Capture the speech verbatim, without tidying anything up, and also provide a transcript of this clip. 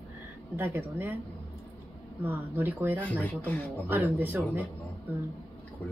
だけどね、まあ乗り越えられないこともあるんでしょうね。うん。これ。